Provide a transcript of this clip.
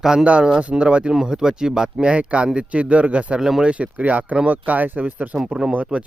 कांदा अनुदानासंदर्भातील महत्त्वाची बातमी आहे. कांद्याचे दर घसरल्यामुळे शेतकरी आक्रमक. काय सविस्तर संपूर्ण महत्त्वाची.